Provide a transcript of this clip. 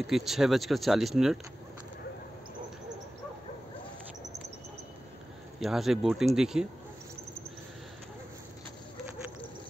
के 6:40। यहाँ से बोटिंग देखिए।